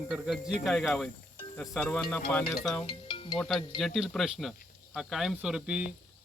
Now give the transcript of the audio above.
अंतर्गत जी काय गाव आहेत त्या सर्वांना पाण्याचा मोठा जटिल प्रश्न हा कायमस्वरूपी.